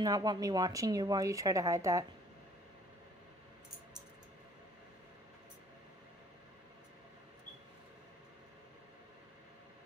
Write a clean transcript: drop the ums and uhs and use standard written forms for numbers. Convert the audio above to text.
Not want me watching you while you try to hide that.